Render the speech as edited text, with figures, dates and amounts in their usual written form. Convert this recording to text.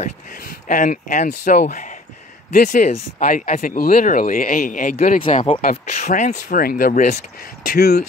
And so this is, I think, literally a good example of transferring the risk to